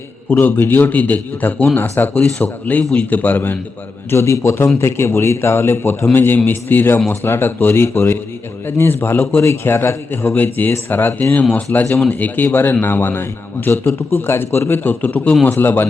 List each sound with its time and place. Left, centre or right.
0.3 s speech: left
4.1 s a man's voice: left
10.3 s a man's voice: left